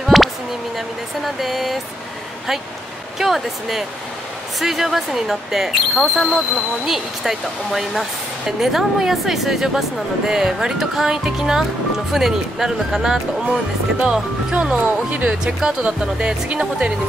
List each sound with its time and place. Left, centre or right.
0.0 s a sound: centre
0.7 s speech: centre
3.2 s speech: centre
14.8 s speech: right
15.2 s speech: centre